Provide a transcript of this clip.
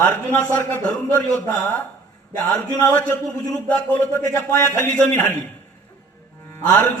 अर्जुनासारखा धरुंधर योद्धा, त्या अर्जुनाला चतुर्भुज रूप दाखवलं तर त्याच्या पायाखाली जमीन आली. अर्जुन.